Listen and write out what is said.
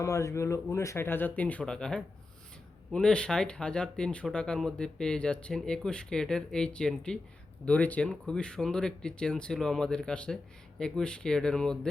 আসবে হলো 59,300 টাকা। হ্যাঁ, 59,300 টাকার মধ্যে পেয়ে যাচ্ছেন 21 ক্যারেটের এই চেনটি, দড়ি চেন। খুবই সুন্দর একটি চেন ছিল আমাদের কাছে 21 ক্যারেটের মধ্যে।